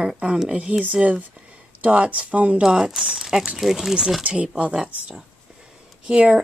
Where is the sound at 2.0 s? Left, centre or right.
Right.